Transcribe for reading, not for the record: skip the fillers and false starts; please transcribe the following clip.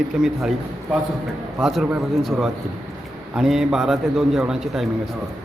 कमी थाळी? 5 रुपये. 5 रुपयापासून सुरुवात केली आणि 12 ते 2 जेवणाची टायमिंग असते.